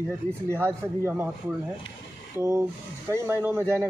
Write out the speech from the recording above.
है, तो इस लिहाज से भी यह महत्वपूर्ण है। तो कई मायनों में जयनगर।